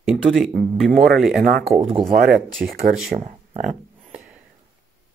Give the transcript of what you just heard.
In tudi bi morali enako odgovarjati, če jih kršimo. Ne.